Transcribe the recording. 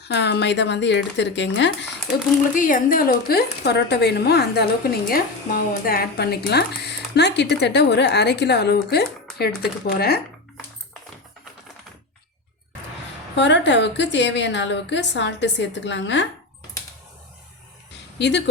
மைதா வந்து எடுத்திருக்கேங்க. இப்போ உங்களுக்கு எந்த அளவுக்கு பரோட்டா வேணுமோ அந்த அளவுக்கு நீங்கள் மாவு வந்து ஆட் பண்ணிக்கலாம். நான் கிட்டத்தட்ட ஒரு அரை கிலோ அளவுக்கு எடுத்துக்க போகிறேன். பரோட்டாவுக்கு தேவையான அளவுக்கு சால்ட்டு சேர்த்துக்கலாங்க. இது.